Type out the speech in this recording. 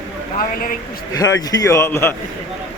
Kahvelere gitmişti. Giyiyor valla.